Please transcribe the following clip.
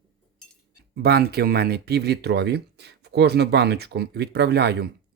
Банки в мене півлітрові. В кожну баночку відправляю.